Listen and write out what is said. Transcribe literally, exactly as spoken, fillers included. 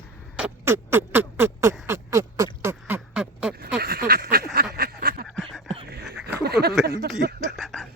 করলেন কি?